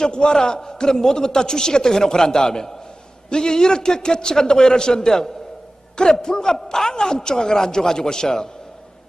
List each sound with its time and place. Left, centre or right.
0.0 s a man's voice: left